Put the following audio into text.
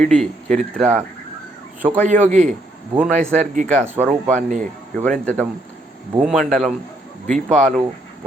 చరిత్ర, శుకయోగి భూనైసర్గిక స్వరూపాన్ని వివరించటం, భూమండలం, ద్వీపాలు.